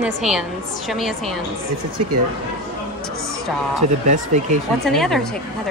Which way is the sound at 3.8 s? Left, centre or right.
Right.